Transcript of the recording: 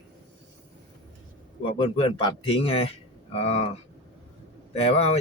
กลัวเพื่อนๆปัดทิ้งไง แต่ว่า